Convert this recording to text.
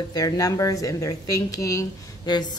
Their numbers and their thinking. There's